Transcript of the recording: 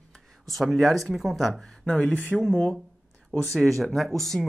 Os familiares que me contaram. Não, ele filmou. Ou seja, né, o senhor.